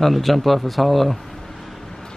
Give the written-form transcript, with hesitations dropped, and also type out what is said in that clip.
Now the Jumpluff is hollow.